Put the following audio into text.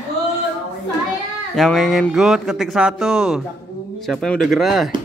Yang ingin good ketik 1. Siapa yang udah gerah?